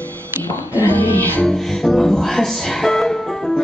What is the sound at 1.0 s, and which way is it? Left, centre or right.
Music, left.